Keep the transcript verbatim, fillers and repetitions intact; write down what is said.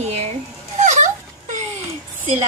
Here. Sila.